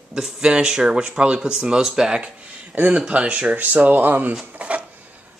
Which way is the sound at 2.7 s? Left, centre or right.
Right.